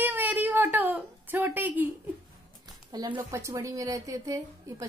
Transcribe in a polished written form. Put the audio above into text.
मेरी फोटो छोटे की। पहले हम लोग पचमढ़ी में रहते थे। ये।